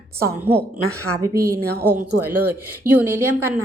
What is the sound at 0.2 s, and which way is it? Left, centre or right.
Speech, centre.